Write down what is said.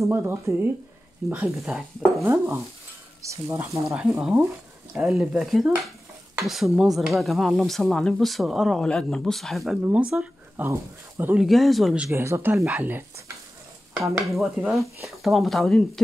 المية تغطي إيه المخلل بتاعك، تمام اهو. بسم الله الرحمن الرحيم اهو. اقلب بقى كده. بصوا المنظر بقى يا جماعة، اللهم صل على النبي. بصوا القرع ولا أجمل. بصوا حبيب قلبي المنظر اهو. وهتقولي جاهز ولا مش جاهز؟ هو بتاع المحلات. هعمل إيه دلوقتي بقى؟ طبعا متعودين.